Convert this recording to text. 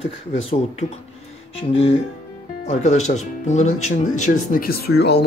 Ve soğuttuk. Şimdi arkadaşlar bunların içerisindeki suyu alma.